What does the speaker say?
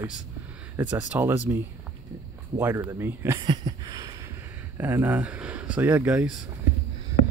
It's as tall as me, wider than me. And so yeah, guys.